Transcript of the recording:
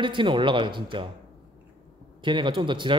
퀄리티는 올라가요, 진짜. 걔네가 좀 더 지랄.